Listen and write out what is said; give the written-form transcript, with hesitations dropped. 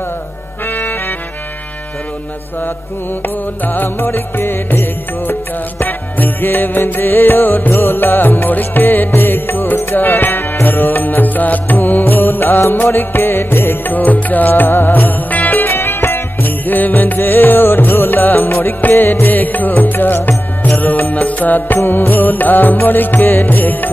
करो न साथू ओला मुड़ के देखो चा, लंघे वेंदे ओ ढोला मुड़ के देखो चा। करो न साथू ओला मुड़ के देखो चा, लंघे वेंदे ओ ढोला मुड़ के देखो चा। करो न साथू ओला मुड़ के देखो।